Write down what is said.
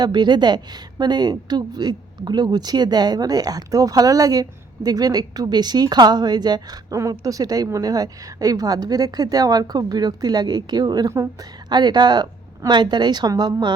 বেড়ে দেয়, মানে একটু এগুলো গুছিয়ে দেয়, মানে এত ভালো লাগে। দেখবেন একটু বেশিই খাওয়া হয়ে যায়। আমার তো সেটাই মনে হয়। এই ভাত বেড়ে খেতে আমার খুব বিরক্তি লাগে, কেউ এরকম। আর এটা মায়ের দ্বারাই সম্ভব। মা।